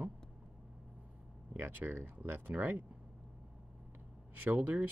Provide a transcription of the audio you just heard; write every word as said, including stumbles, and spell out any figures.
You got your left and right shoulders.